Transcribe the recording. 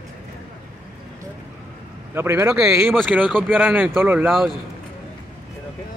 Lo primero que dijimos que no copiaran en todos los lados.